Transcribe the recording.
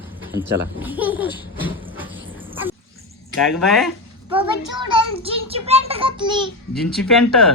आणि चला. काय ग बाय? बाबा, चिवड्याला जीनची पॅन्ट घातली. जीन्सची पॅन्ट.